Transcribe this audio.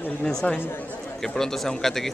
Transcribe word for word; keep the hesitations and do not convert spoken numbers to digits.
El mensaje. Que pronto sea un catequista.